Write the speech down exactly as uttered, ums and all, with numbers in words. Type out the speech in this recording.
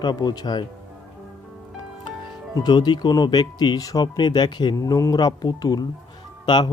বোঝায়। যদি কোনো ব্যক্তি স্বপ্নে দেখেন নোংরা পুতুল, তাহলে।